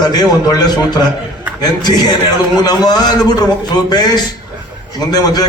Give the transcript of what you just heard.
ಅದೇ ಒಂದೊಳ್ಳೆ ಸೂತ್ರ. ಎಂತ ಏನ್ ಹೇಳೋದು, ನಮ್ಮ ಅಂದ್ಬಿಟ್ರು ರೂಪೇಶ್ ಮುಂದೆ ಮದುವೆ.